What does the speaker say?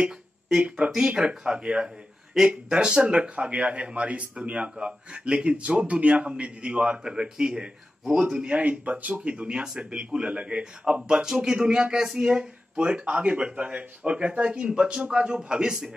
एक प्रतीक रखा गया है, एक दर्शन रखा गया है हमारी इस दुनिया का। लेकिन जो दुनिया हमने दीवार पर रखी है वो दुनिया इन बच्चों की दुनिया से बिल्कुल अलग है। अब बच्चों की दुनिया कैसी है, पोएट आगे बढ़ता है और कहता है कि इन बच्चों का जो भविष्य है।